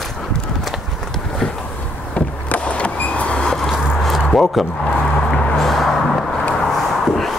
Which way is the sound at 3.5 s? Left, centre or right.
Centre.